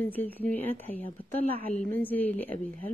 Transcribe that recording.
منزلة المئات هيا بطلع على المنزلة اللي قبلها.